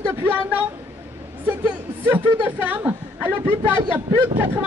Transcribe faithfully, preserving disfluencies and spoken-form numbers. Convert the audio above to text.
Depuis un an, c'était surtout des femmes. À l'hôpital, il y a plus de quatre-vingts.